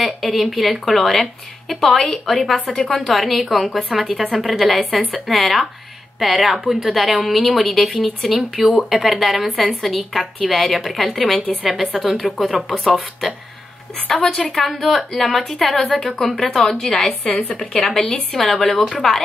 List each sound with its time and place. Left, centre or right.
0.2 s a woman's voice: centre
12.6 s speech: centre
14.0 s speech: centre
14.7 s a woman's voice: centre